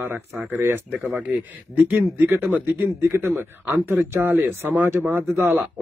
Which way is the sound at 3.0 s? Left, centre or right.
Right.